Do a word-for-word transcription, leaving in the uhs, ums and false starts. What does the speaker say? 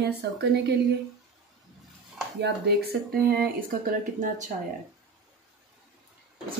सर्व करने के लिए। ये आप देख सकते हैं इसका कलर कितना अच्छा आया है।